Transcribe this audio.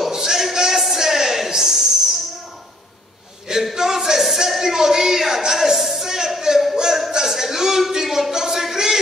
Seis veces. Entonces, séptimo día, dale siete vueltas, el último, entonces.